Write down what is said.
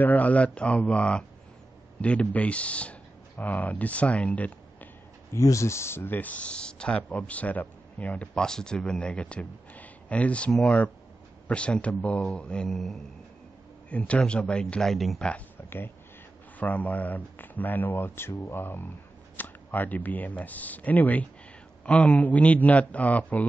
There are a lot of database design that uses this type of setup, you know, the positive and negative, and it is more presentable in terms of a gliding path, okay, from a manual to RDBMS. Anyway, we need not prolong.